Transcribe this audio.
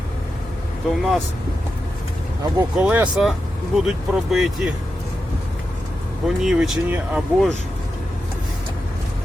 То в нас або колеса будуть пробиті, понівечені, або ж.